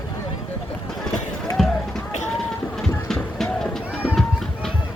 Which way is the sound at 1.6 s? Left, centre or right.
Centre.